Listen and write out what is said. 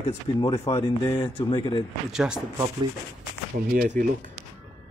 It's been modified in there to make it adjusted properly. From here, if you look.